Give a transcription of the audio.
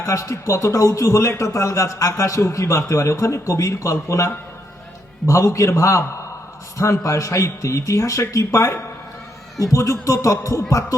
আকাশ ঠিক কতটা উঁচু হলে একটা তাল গাছ আকাশে উঁকি মারতে পারে। ওখানে কবির কল্পনা, ভাবুকের ভাব স্থান পায় সাহিত্যে। ইতিহাসে কি পায়? উপযুক্ত তথ্য উপাত্ত।